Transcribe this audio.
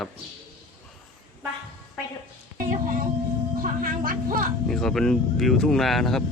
ไปเถอะของทางวัดพ่อ นี่ก็เป็นวิวทุ่งนานะครับ